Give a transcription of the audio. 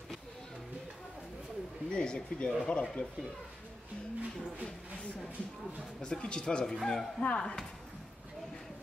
Nézzek, figyelj, harapja, figyelj. Ezt egy kicsit hazavinném. Há.